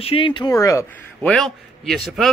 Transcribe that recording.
Machine tore up. Well, you suppose.